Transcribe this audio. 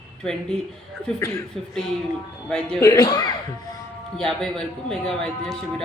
20, 50, 50 వైద్య 50 వరకు మెగా వైద్య శిబిరాలు.